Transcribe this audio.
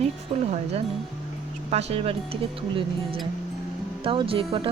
অনেক ফুল হয় জানেন, পাশের বাড়ির থেকে তুলে নিয়ে যায়, তাও যে কটা।